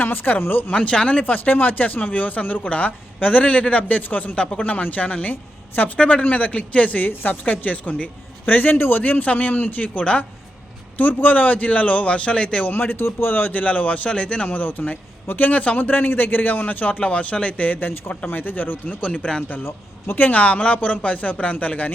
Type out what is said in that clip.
నమస్కారములు. మన ఛానల్ని first time watch చేస్తున్న వ్యూవర్స్ అందరూ కూడా weather related updates కోసం తప్పకుండా మన ఛానల్ని సబ్స్క్రైబ్ బటన్ మీద క్లిక్ చేసి సబ్స్క్రైబ్ చేసుకోండి. ప్రజెంట్ ఉదయం సమయం నుంచి కూడా తూర్పుగోదావరి జిల్లాలో వర్షాలు అయితే, ఉమ్మడి తూర్పుగోదావరి జిల్లాలో వర్షాలు అయితే నమోదవుతున్నాయి. ముఖ్యంగా సముద్రానికి దగ్గరగా ఉన్న చోట్ల వర్షాలు అయితే దంచుకొట్టడం అయితే జరుగుతుంది కొన్ని ప్రాంతాల్లో. ముఖ్యంగా అమలాపురం పరిసర ప్రాంతాలు కానీ.